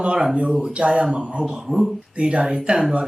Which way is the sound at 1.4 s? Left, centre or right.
Centre.